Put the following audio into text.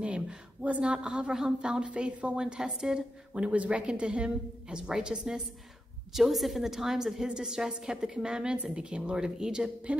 Name. Was not Avraham found faithful when tested, when it was reckoned to him as righteousness? Joseph in the times of his distress kept the commandments and became Lord of Egypt.